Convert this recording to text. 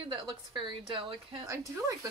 That looks very delicate. I do like the